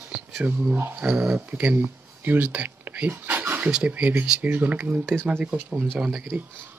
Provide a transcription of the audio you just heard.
So you can use that है, to step verification use गर्नु, किनभने त्यसमा चाहिँ कस्तो हुन्छ भन्दाखेरि।